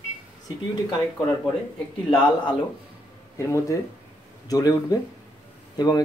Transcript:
সিপিইউটি connect করার পরে একটি লাল আলো এর মধ্যে জ্বলে উঠবে এবং।